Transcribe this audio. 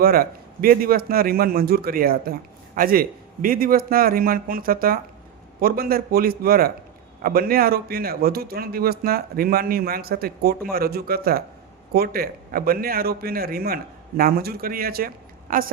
દ્વારા 2 દિવસના રિમાન્ડ મંજૂર કર્યા હતા. આજે 2 દિવસના રિમાન્ડ પૂર્ણ થતાં પોરબંદર પોલીસ દ્વારા આ બંને આરોપીઓના વધુ 3 દિવસના રિમાન્ડની માંગ સાથે કોર્ટમાં રજૂ કરતા કોર્ટે આ બંને આરોપીઓના રિમાન્ડ નામંજૂર કર્યા છે. આ.